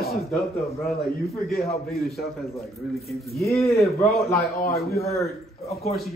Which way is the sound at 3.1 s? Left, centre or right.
Centre.